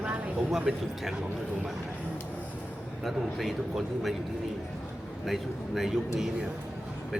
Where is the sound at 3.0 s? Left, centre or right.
Centre.